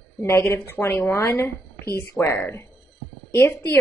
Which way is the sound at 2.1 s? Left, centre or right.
Left.